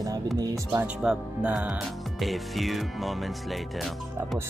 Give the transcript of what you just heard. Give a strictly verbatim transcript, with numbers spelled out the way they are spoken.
Sinabi ni SpongeBob na A few moments later. Tapos.